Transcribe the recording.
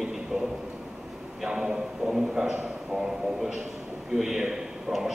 Titulu. Ja mu odmah kažem, on ovo što si kupio je promašeno.